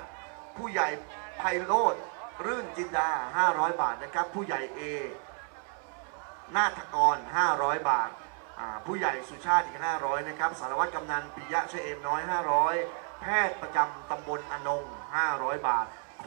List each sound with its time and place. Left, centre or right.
0.7 s a man's voice: centre
6.5 s a man's voice: centre